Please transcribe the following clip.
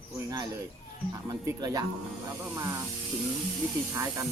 พูดง่ายๆเลยอ่ะมัน fix ระยะของมันเราก็มาถึงวิธีใช้กัน